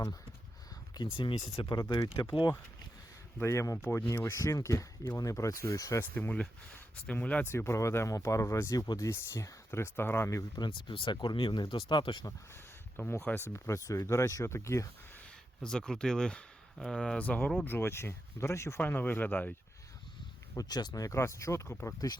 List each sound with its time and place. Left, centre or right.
1.1 s speech: left
2.2 s speech: left
3.4 s speech: left
6.0 s speech: left
6.3 s speech: centre
7.5 s speech: left
10.6 s speech: left
13.2 s speech: left
15.6 s speech: centre
17.7 s speech: left
18.8 s speech: left
20.6 s speech: left